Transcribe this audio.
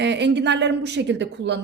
Enginarlarımı bu şekilde kullanıyorum.